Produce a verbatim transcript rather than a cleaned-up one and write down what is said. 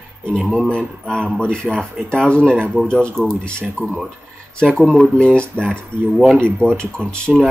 in a moment. Um, but if you have a thousand and above, just go with the circle mode. Circle mode means that you want the bot to continue.